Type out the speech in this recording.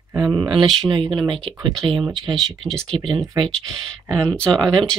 Unless you know you're going to make it quickly, in which case you can just keep it in the fridge. So I've emptied